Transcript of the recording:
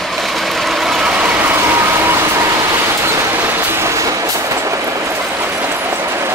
(no speech)